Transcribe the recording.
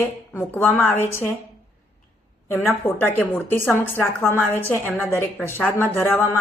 મૂકવામાં આવે છે, એમના ફોટા કે મૂર્તિ સમક્ષ રાખવામાં આવે છે, એમના દરેક પ્રસાદમાં ધરાવવામાં.